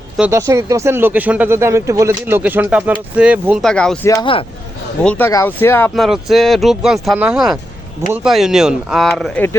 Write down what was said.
তো দর্শক দেখতে পাচ্ছেন লোকেশনটা যদি আমি একটু বলে দিই, লোকেশনটা আপনার হচ্ছে ভুলতা গাউসিয়া, হ্যাঁ, ভুলতা গাউসিয়া আপনার হচ্ছে রূপগঞ্জ থানা, হ্যাঁ, ভুলতা ইউনিয়ন। আর এটা